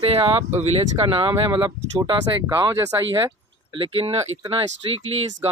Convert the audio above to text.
हैं आप, विलेज का नाम है, मतलब छोटा सा एक गांव जैसा ही है, लेकिन इतना स्ट्रिक्टली इस गांव।